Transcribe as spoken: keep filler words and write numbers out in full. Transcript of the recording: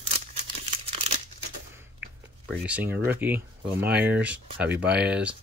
Brady Singer rookie, Wil Myers, Javy Baez,